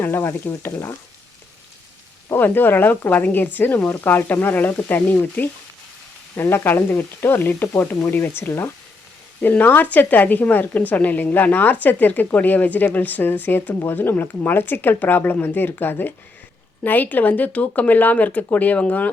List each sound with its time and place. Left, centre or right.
0.0 s speech: left
0.6 s speech: left
2.3 s a woman's voice: left